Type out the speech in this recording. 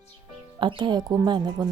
А так як у мене вони